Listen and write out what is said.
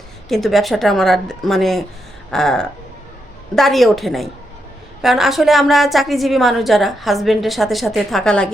কিন্তু ব্যবসাটা আমার আর মানে দাঁড়িয়ে ওঠে নাই। কারণ আসলে আমরা চাকরিজীবী মানুষ যারা, হাজব্যান্ডের সাথে সাথে থাকা লাগে।